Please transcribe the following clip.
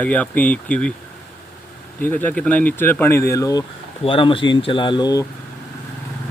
आपकी ईख की भी, ठीक है। चाहे कितना ही नीचे से पानी दे लो, फुहारा मशीन चला लो।